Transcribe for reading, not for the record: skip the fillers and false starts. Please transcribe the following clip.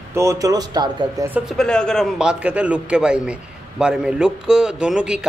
तो चलो स्टार्ट करते हैं। सबसे पहले अगर हम बात करते हैं लुक के बारे में, लुक दोनों की।